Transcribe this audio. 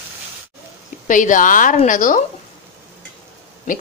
இப்போ இது ஆறுனதும்.